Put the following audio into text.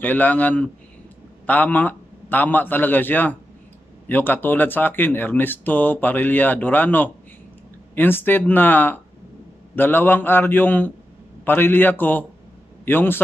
Kailangan tama talaga siya. Yung katulad sa akin, Ernesto Parilla Durano. Instead na dalawang R yung Parilla ko, yung sa